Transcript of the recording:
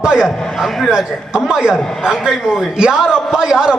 அப்பா யார்? அம்பிராஜன். அம்மா யார்? தங்கை மோகினி. யார் அப்பா யார்?